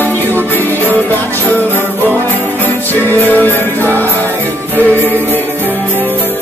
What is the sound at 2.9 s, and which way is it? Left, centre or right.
Music, left.